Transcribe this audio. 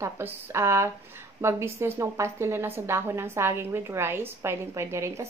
Tapos, mag-business ng pastil na nasa dahon ng saging with rice. Pwedeng-pwede rin. Kasi